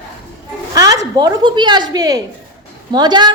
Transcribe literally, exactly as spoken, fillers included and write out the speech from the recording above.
আজ বড় ফুপি আসবে, মজার।